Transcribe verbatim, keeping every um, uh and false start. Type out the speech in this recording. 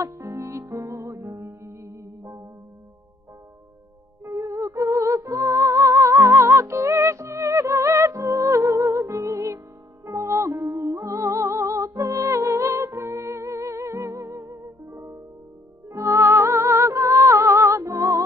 一人。行く先知れずに門を出て長野。